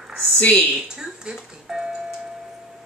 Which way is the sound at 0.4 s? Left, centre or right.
Left.